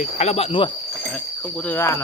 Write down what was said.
Khá là bận luôn. Đấy, không có thời gian.